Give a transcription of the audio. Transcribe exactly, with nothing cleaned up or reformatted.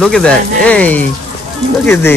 Look at that. Hey, look at this.